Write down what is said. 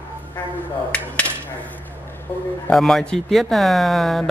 Mọi chi tiết.